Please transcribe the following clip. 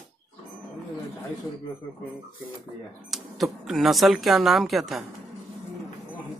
250 रुपये उसका कीमत लिया। तो नस्ल का नाम क्या था? वो हम।